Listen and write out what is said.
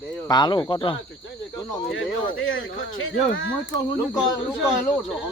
Pav lub koj rau.